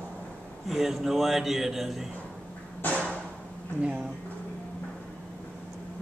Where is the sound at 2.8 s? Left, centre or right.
Left.